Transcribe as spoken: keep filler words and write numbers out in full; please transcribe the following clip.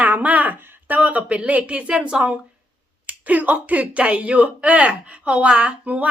มาแต่ว่าก็เป็นเลขที่เซียนซอง ถืกอกถืกใจอยู่ เออ เพราะว่าเมื่อวาน